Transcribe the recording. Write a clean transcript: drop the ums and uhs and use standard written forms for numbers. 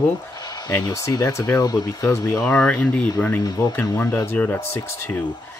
And you'll see that's available because we are indeed running Vulkan 1.0.62.